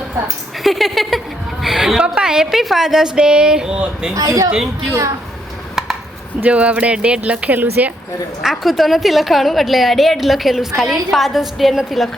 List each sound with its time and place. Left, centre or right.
0.6 s a woman's voice: centre
4.1 s speech: right
6.4 s a woman's voice: centre
8.4 s a woman's voice: centre